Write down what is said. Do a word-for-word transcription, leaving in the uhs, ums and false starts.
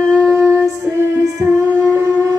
Sesa.